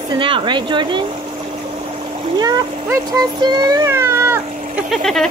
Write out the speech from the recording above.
Testing out, right, Jordan? Yep, we're testing it out.